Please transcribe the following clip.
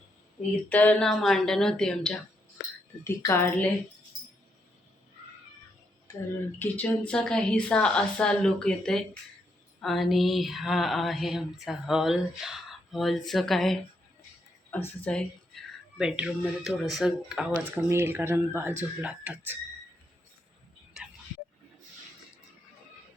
इथं ना मांडण होती आमच्या, तर ती काढले. तर किचनचा काहीसा असा लुक येते आणि हा आहे आमचा हॉल. हॉलचं काय असंच आहे. बेडरूममध्ये थोडंसं आवाज कमी येईल, कारण बाळ झोपला आत्ताच.